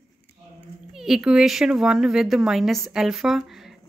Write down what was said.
Equation 1 with minus alpha.